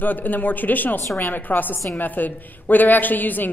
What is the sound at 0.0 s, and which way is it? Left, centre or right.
A woman's voice, left.